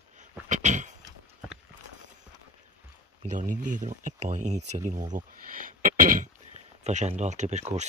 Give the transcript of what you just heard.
Mi torno indietro e poi inizio di nuovo facendo altri percorsi.